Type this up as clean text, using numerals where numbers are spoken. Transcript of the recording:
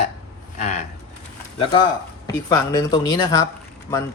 แล้วก็อีกฝั่งหนึ่งตรงนี้นะครับ มัน